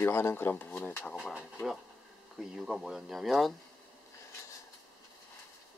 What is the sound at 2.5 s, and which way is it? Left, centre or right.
Speech, centre.